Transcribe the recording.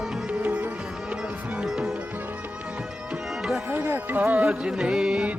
আজ নেই।